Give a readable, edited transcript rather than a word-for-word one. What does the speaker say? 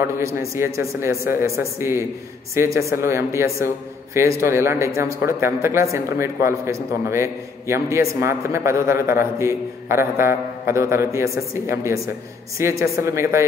Notification CHSL, SSC, CHSL, MTS, phase 12 ఇలాంటి exams కూడా 10th class intermediate క్వాలిఫికేషన్తో ఉన్నవే. MTS మాత్రమే 10వ తరగతి అర్హత 10వ తరగతి SSC, MTS. CHSL మిగతా.